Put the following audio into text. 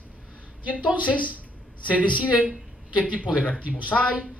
Y entonces se deciden qué tipo de reactivos hay.